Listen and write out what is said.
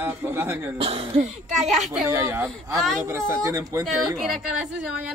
Atorada en el Cállate, vos. Ah, bueno, pero tienen puente ahí, Tengo que ir a cara sucia mañana.